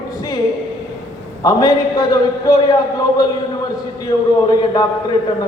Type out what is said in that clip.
ಅಮೆರಿಕದ Victoria global ಯೂನಿವರ್ಸಿಟಿಯವರು ಅವರಿಗೆ doctorate ಅನ್ನು.